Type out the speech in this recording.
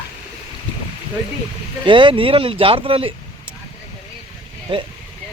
ಏ, ನೀರಲ್ಲಿ ಇಲ್ಲಿ ಜಾರ್ತರಲ್ಲಿ. ಏ.